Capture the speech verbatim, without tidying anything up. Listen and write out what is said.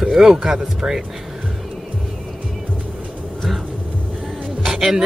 Oh God, that's bright. And